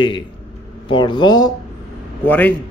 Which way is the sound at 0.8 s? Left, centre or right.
Left.